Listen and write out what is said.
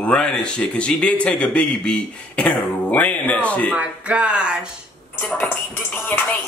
Running shit, cause she did take a Biggie beat and ran that shit. Oh my gosh. Then Biggie did DMA.